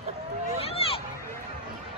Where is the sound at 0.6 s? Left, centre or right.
Left.